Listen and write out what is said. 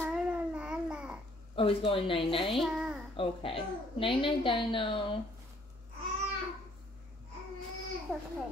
Oh, he's going night-night? Okay. Night-night, Dino.